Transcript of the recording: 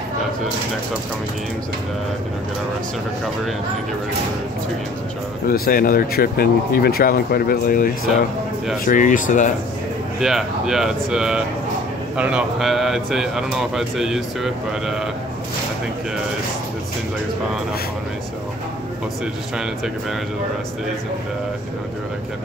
The next upcoming games and get our rest and recovery and get ready for 2 games in Charlotte. I was going to say another trip, and you've been traveling quite a bit lately, so I'm sure you're used to that. Yeah. It's I don't know. I'd say I don't know if I'd say used to it, but I think it seems like it's piling up on me. So we'll see. Just trying to take advantage of the rest days and do what I can.